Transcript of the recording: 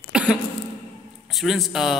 Students,